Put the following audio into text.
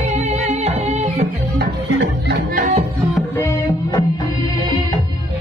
Aku dewe.